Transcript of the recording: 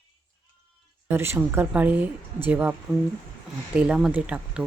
तर शंकरपाळी जेव्हा आपण तेलामध्ये टाकतो.